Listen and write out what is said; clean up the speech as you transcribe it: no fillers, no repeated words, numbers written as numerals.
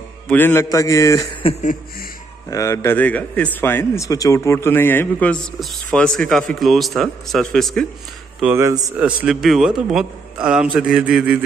मुझे नहीं लगता कि ये डरेगा, it's fine. इसको चोट वोट तो नहीं आई because फर्श के काफ़ी क्लोज था सरफेस के, तो अगर स्लिप भी हुआ तो बहुत आराम से धीरे धीरे धीरे।